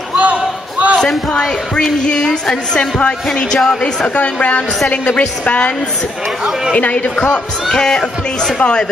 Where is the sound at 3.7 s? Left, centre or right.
Left.